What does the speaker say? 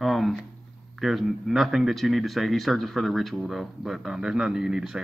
There's nothing that you need to say. He searches for the ritual though, but there's nothing you need to say.